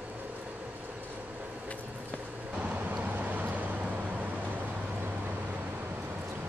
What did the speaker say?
(no speech)